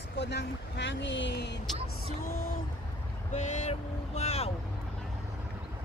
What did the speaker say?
Ko ng hangin. Super wow!